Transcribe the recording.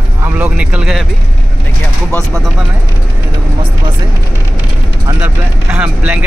हम लोग निकल गए अभी। देखिए आपको बस बताता मैं, ये देखो मस्त बस है, अंदर ब्लैंकेट।